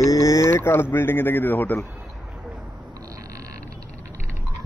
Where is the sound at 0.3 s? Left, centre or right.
Left.